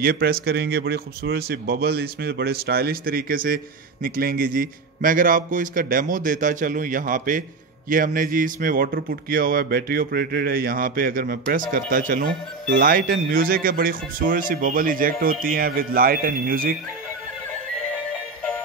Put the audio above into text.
ये प्रेस करेंगे, बड़ी खूबसूरत सी बबल इसमें बड़े स्टाइलिश तरीके से निकलेंगी जी। मैं अगर आपको इसका डेमो देता चलूँ, यहाँ पे ये हमने जी इसमें वाटर पुट किया हुआ है, बैटरी ऑपरेटेड है। यहाँ पे अगर मैं प्रेस करता चलूँ, light and music है, बड़ी खूबसूरत सी बबल इजेक्ट होती है with light and music.